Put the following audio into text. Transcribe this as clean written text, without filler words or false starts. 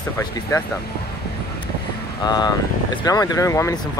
Să faci chestia asta. Îți spuneam mai devreme că oamenii sunt